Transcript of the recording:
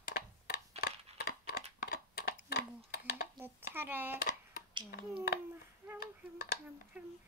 내 차례.